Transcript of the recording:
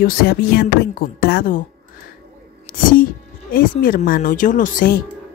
Se habían reencontrado. Sí, es mi hermano, yo lo sé.